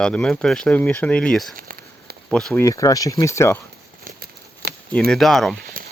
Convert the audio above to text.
Ми перейшли в мішаний ліс по своїх кращих місцях. І недаром.